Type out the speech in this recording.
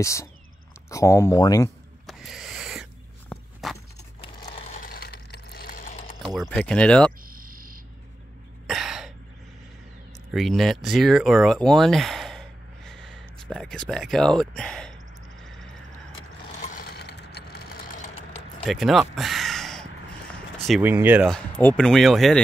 Nice calm morning. And we're picking it up. Reading at 0 or at 1. Let's back us back out. Picking up. See if we can get a open wheel hit.